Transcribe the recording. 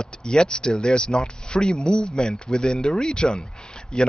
Yet still, there's not free movement within the region.